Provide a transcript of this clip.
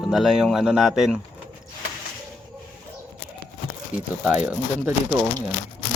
Ito na lang yung ano natin. Dito tayo. Ang ganda dito oh. Yan.